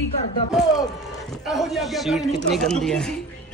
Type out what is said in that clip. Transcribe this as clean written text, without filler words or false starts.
Seat कितनी गंदी है।